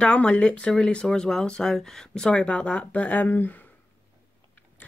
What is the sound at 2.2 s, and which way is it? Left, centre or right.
Speech, left.